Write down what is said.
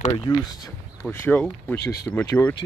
Are used for show, which is the majority.